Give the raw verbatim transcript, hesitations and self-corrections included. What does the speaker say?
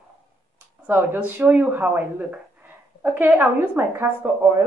So I'll just show you how I look. Okay, I'll use my castor oil.